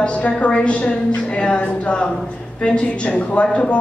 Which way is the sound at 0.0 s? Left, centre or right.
Left.